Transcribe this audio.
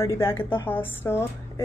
Already back at the hostel.